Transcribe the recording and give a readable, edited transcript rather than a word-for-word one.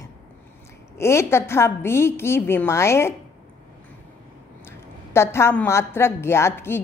ए तथा बी की विमाएं तथा मात्रक ज्ञात की।